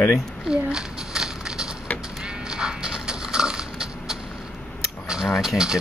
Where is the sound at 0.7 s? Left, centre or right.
Centre.